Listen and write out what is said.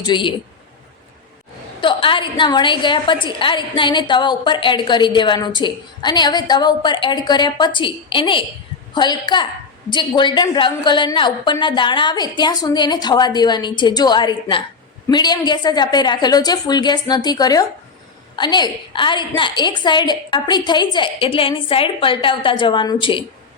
જોઈએ. તો આ રીતના વણાઈ ગયા પછી આ રીતના એને તવા ઉપર એડ કરી દેવાનું છે. અને હવે તવા ઉપર એડ કર્યા પછી એને હલકા જે ગોલ્ડન બ્રાઉન કલરના ઉપરના દાણા આવે ત્યાં સુધી એને થવા દેવાની છે. જો, આ રીતના મીડિયમ ગેસ જ આપણે રાખેલો છે, ફૂલ ગેસ નથી કર્યો. અને આ રીતના એક સાઈડ આપણી થઈ જાય એટલે એની સાઈડ પલટાવતા જવાનું છે.